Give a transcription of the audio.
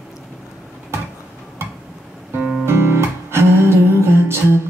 하루가 참.